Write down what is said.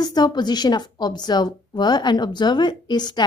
This is the position of observer, and observer is